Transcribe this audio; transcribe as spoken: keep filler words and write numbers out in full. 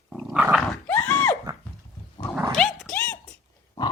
Git git.